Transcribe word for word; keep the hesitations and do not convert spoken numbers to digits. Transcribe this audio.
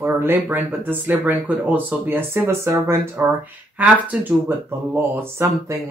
For Libran, but this Libran could also be a civil servant or have to do with the law, something.